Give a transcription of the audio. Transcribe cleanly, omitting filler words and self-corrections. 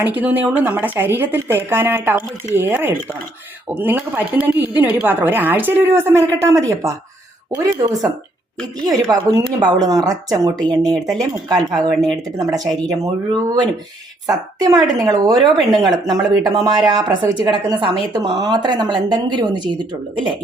കാണിക്കുന്നേ ഉള്ളൂ. നമ്മുടെ ശരീരത്തിൽ തേക്കാനായിട്ടാവുമ്പോൾ ഇച്ചിരി ഏറെ എടുത്തോണം. നിങ്ങൾക്ക് പറ്റുന്നെങ്കിൽ ഇതിനൊരു പാത്രം ഒരാഴ്ചയിൽ ഒരു ദിവസം മെനക്കെട്ടാൽ മതിയപ്പാ. ഒരു ദിവസം ഈ ഒരു കുഞ്ഞു ബൗള് നിറച്ചങ്ങോട്ട് എണ്ണ എടുത്ത്, അല്ലേ മുക്കാൽ ഭാഗം എണ്ണ എടുത്തിട്ട് നമ്മുടെ ശരീരം മുഴുവനും സത്യമായിട്ട് നിങ്ങൾ ഓരോ പെണ്ണുങ്ങളും നമ്മൾ വീട്ടമ്മമാരാ പ്രസവിച്ച് കിടക്കുന്ന സമയത്ത് മാത്രമേ നമ്മൾ എന്തെങ്കിലും ഒന്ന് ചെയ്തിട്ടുള്ളൂ ഇല്ലേ?